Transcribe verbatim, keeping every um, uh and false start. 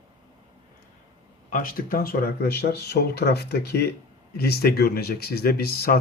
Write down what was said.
Açtıktan sonra arkadaşlar, sol taraftaki liste görünecek sizde. Biz sağ